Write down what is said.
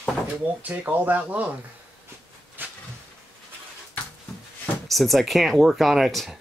It won't take all that long. Since I can't work on it